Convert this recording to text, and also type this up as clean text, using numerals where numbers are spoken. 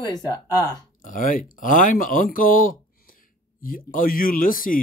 Is a All right. I'm Uncle Ulysses.